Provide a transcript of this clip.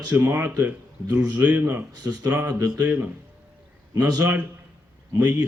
Чи мати, дружина, сестра, дитина. На жаль, ми їх.